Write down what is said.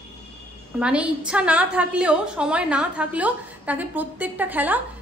মানে ইচ্ছা না থাকলেও, সময় না থাকলেও তাকে প্রত্যেকটা খেলা।